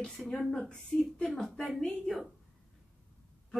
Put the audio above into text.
El Señor no existe, no está en ellos.